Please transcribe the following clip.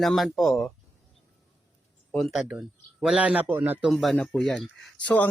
Naman po, oh, punta doon. Wala na po, natumba na po yan. So, ang